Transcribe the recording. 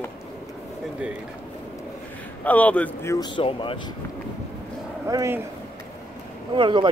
Indeed. I love this view so much. I mean, I'm gonna go back.